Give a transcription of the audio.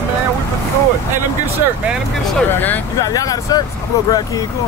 Man, we finna do it. Hey, let me get a shirt, man. Let me get a shirt. Y'all got a shirt? I'm gonna grab King Corn.